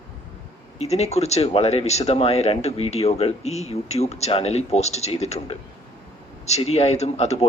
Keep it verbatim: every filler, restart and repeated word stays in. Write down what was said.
ഇതിനെക്കുറിച്ച് വളരെ വിശദമായ രണ്ട് വീഡിയോകൾ ഈ യൂട്യൂബ് ചാനലിൽ പോസ്റ്റ് ചെയ്തിട്ടുണ്ട്. ശരിയായതും അതുപോലെ.